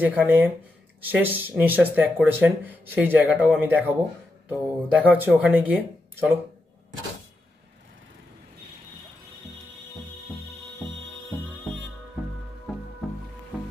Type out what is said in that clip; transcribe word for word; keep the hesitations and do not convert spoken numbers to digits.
যেখানে শেষ নিঃশ্বাস ত্যাগ করেছেন সেই জায়গাটাও আমি দেখাবো। তো দেখা হচ্ছে ওখানে গিয়ে, চলো।